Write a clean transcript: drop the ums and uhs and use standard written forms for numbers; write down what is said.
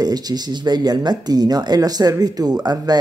Ci si sveglia al mattino e la servitù avverte.